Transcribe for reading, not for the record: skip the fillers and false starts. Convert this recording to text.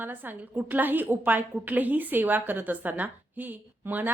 मला सांगेल, कुठलाही उपाय, कुठलीही सेवा करत असताना ही मना.